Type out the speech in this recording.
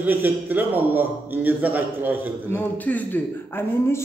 Кетдиле малла, ингирде къайтдыла, келдиле. Ну, ол тюздю. А мен не